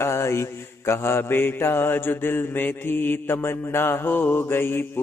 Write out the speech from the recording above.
आई। कहा बेटा जो दिल में थी तमन्ना हो गई।